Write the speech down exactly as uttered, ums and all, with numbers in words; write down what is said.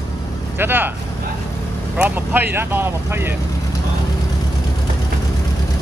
ចិត្តរាប់ម្ភៃណាដល់ម្ភៃឯង។